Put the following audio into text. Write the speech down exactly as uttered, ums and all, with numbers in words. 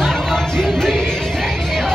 Won't you please take me home?